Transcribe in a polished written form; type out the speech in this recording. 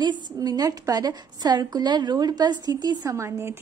Minute पर circular road पर स्थिति सामान्य थी।